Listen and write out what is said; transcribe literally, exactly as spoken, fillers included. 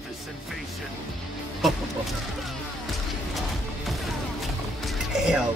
This invasion. Damn.